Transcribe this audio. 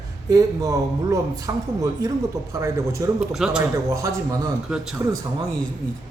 예, 뭐 물론 상품을 이런 것도 팔아야 되고 저런 것도 그렇죠. 팔아야 되고 하지만은 그렇죠. 그런 상황이.